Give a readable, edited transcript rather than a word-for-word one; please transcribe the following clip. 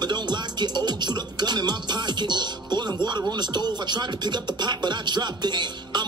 But don't lock it. Old chewed up gum in my pocket. Boiling water on the stove. I tried to pick up the pot, but I dropped it. I'm